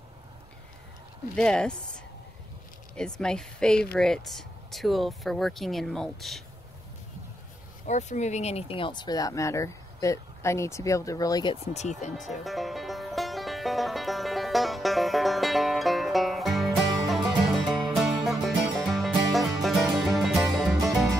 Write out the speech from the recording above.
This is my favorite tool for working in mulch, or for moving anything else for that matter, that I need to be able to really get some teeth into.